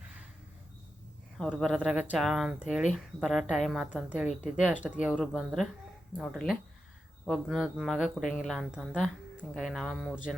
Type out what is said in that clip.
ಅವ್ರು ಬರೋದ್ರಾಗ ಚಹಾ ಅಂಥೇಳಿ ಬರೋ ಟೈಮ್ ಆತು ಅಂಥೇಳಿ ಇಟ್ಟಿದ್ದೆ. ಅಷ್ಟೊತ್ತಿಗೆ ಅವರು ಬಂದರು ನೋಡ್ರಿಲ್ಲಿ. ಒಬ್ಬನ ಮಗ ಕುಡಿಯಂಗಿಲ್ಲ ಅಂತಂದ, ಹಿಂಗಾಗಿ ನಾವು ಮೂರು ಜನ.